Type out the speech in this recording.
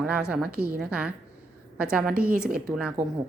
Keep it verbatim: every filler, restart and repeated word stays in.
ลาวสามัคคีนะคะ ประจำวันที่ ยี่สิบเอ็ด ตุลาคม